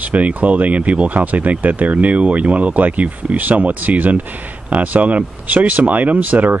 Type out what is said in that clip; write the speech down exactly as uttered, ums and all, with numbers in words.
Civilian clothing, and people constantly think that they're new, or you wanna look like you've, you're somewhat seasoned. Uh, so I'm gonna show you some items that are